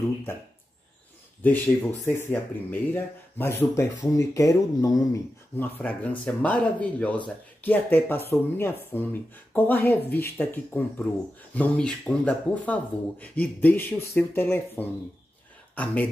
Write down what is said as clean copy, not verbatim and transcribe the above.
Bruta. Deixei você ser a primeira, mas o perfume quero o nome. Uma fragrância maravilhosa que até passou minha fome. Qual a revista que comprou? Não me esconda, por favor, e deixe o seu telefone. A